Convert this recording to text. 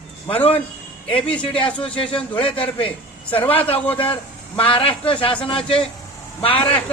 म्हणून ABCD association धुळेतर्फे सर्वात अगोदर महाराष्ट्र शासनाचे महाराष्ट्र.